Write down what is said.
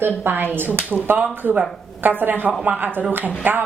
กินไป ถูกต้องคือแบบการแสดงเขาออกมาอาจจะดูแข็งกร้าว